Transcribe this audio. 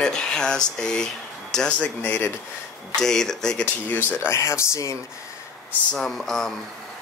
It has a designated day that they get to use it. I have seen some